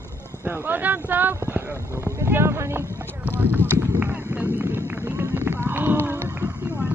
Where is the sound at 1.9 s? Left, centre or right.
Right.